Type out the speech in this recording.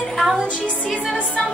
Allergy season or something?